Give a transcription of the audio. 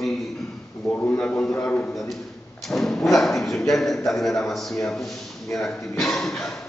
Μπορούν να κοντράρουν, δηλαδή πού θα χτυπήσουν, ποια είναι τα δυνατά μας σημεία για να χτυπήσουν.